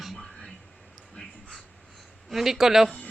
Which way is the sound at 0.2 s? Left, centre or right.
Centre.